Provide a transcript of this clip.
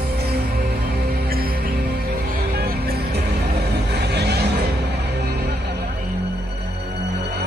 (no speech)